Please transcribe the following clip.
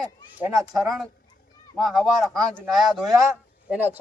એના ચરણમાં હવાર હાંજ નાયા ધોયા એના.